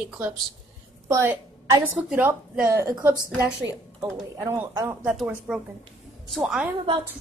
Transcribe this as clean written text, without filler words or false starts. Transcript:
Eclipse, but I just looked it up. The eclipse is actually, oh wait, I don't, that door is broken. So I am about to